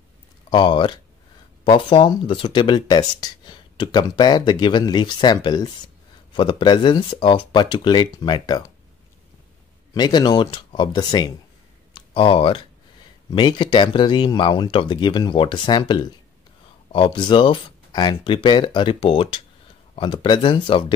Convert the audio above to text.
Or perform the suitable test to compare the given leaf samples for the presence of particulate matter. Make a note of the same. Or make a temporary mount of the given water sample. Observe and prepare a report on the presence of